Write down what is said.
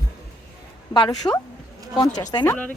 1250, তাই না?